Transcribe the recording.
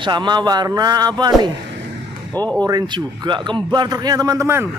Sama warna apa nih? Oh, orange juga. Kembar truknya teman-teman.